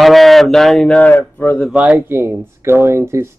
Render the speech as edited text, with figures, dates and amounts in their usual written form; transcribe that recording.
Auto of 99 for the Vikings going to